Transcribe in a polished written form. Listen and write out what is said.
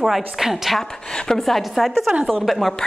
Where I just kind of tap from side to side. This one has a little bit more